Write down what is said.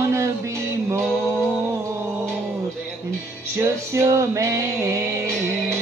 Wanna be more than just your man.